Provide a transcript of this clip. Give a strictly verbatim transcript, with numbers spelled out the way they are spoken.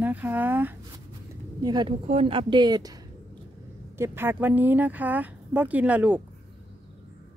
นะคะ นี่ค่ะทุกคนอัปเดต เก็บผักวันนี้นะคะบ่กินละลูก